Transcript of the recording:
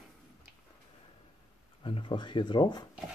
Einfach hier drauf.